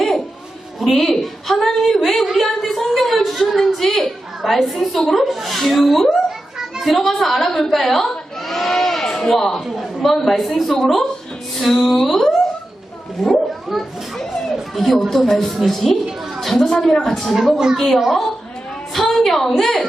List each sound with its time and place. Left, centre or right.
0.8 s a woman's voice: centre
11.5 s music: centre
13.2 s a child's voice: centre
16.9 s music: centre
17.3 s a woman's voice: centre
17.7 s music: centre
18.9 s a sound: centre